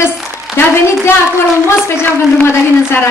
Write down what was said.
De a venit de acolo în mod special pentru Mădălin în seara.